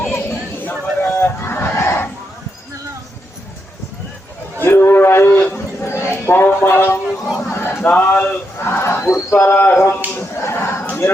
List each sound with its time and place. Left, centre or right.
0.1 s chatter: left
1.1 s fowl: left
4.6 s a sound: left
5.8 s speech: left
7.3 s a sound: left
7.9 s speech: left
8.5 s speech: left
9.5 s speech: left
10.2 s a sound: left